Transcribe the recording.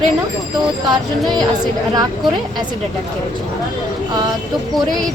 না, তো তার জন্যই অ্যাসিড রাগ করে অ্যাসিড অ্যাটাক করেছে। তো পরে।